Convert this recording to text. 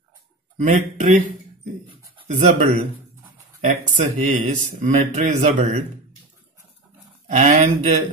Metrizable, X is metrizable and